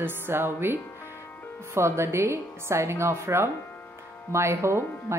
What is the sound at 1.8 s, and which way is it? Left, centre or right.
A woman's voice, right.